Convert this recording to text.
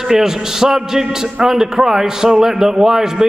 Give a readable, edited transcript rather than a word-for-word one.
Is subject unto Christ, so let the wives be.